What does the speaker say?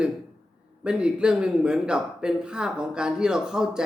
เป็นอีกเรื่องหนึ่งเหมือนกับเป็นภาพของการที่เราเข้าใจ